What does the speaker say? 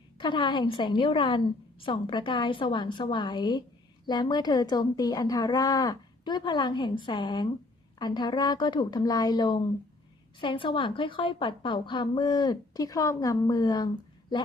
คทาแห่งแสงนิรันดร์ส่องประกายสว่างไสว และเมื่อเธอโจมตีอันทาร่าด้วยพลังแห่งแสง อันทาร่าก็ถูกทำลายลง แสงสว่างค่อยๆ ปัดเป่าความมืดที่ครอบงำเมือง และ